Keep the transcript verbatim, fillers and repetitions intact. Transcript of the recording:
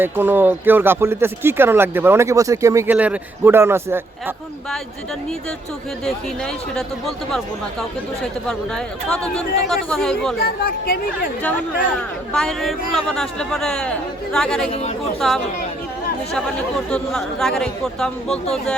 কোনো কেউ গাফলিতে আছে, কি কারণ লাগতে পারে? অনেকে বলছে কেমিক্যালের গোডাউন আছে। এখন ভাই যেটা নিজের চোখে দেখি নাই সেটা তো বলতে পারবো না, কাউকে দোষাইতে পারবো না। কতজন তো কত কথাই বলে, যেমন আহ, বাইরের পোলাপান আসলে পরে রাগারাগি করতাম, নেশাপানি করতো, রাগারাগি করতাম, বলতো যে।